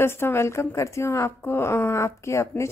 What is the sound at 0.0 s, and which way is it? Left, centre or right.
A woman's voice, left.